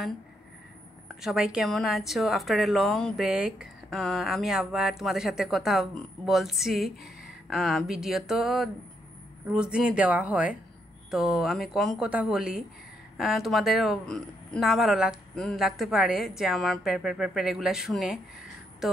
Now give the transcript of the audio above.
সবাই কেমন আছো? After a long break আমি আবার তোমাদের সাথে কথা বলছি। ভিডিও তো রোজ দিনই দেওয়া হয়, তো আমি কম কথা বলি, তোমাদের না ভালো লাগতে পারে যে আমার পের পের পের পের এগুলো শুনে। তো।